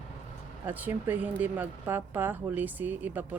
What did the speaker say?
At syempre hindi magpapahuli si Evaporator.